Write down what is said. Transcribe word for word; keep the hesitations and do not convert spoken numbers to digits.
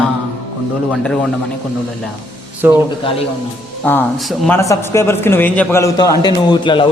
కొన్ని రోజులు ఒంటరిగా ఉండమని కొన్ని రోజులు వెళ్ళాను. సో ఇప్పుడు ఖాళీగా ఉన్నాను. ఆ, సో మన సబ్స్క్రైబర్స్కి నువ్వేం చెప్పగలుగుతావు అంటే నువ్వు ఇట్లా లవ్